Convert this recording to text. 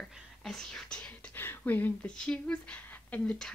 As you did wearing the shoes and the